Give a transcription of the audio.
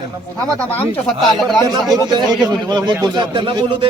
थांबा थांबा, आमच्या स्वतः आला. एकच मिनिट, मला एक बोलू. त्यांना बोलू दे.